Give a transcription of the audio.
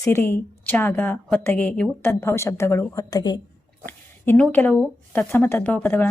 ಸಿರಿ, ಚಾಗ, ಹೊತ್ತಗೆ ಇವು ತದ್ಭವ ಶಬ್ದಗಳು. ಹೊತ್ತಗೆ. ಇನ್ನೂ ಕೆಲವು ತತ್ಸಮ ತದ್ಭವ ಪದಗಳನ್ನು.